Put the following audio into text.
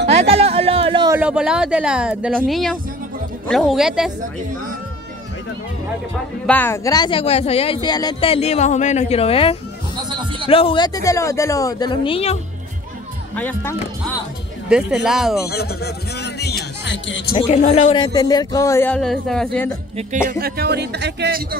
Ahí están los volados de los niños, los juguetes. Va, gracias, hueso. Ya le entendí más o menos, quiero ver. Los juguetes de los niños. Allá están. De este lado. Es que no logro entender cómo diablos lo están haciendo. Es que ahorita, es que...